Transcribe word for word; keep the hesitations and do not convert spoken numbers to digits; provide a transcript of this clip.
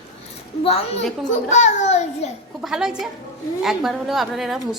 দেখুন বন্ধুরা। খুব ভালো হয়েছে। একবার হলেও আপনারা এরা।